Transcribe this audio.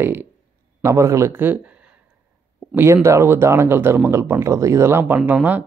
நபர்களுக்கு இயன்ற அளவு தானங்கள் தர்மங்கள் பண்ணுறது, இதெல்லாம் பண்ணோன்னா.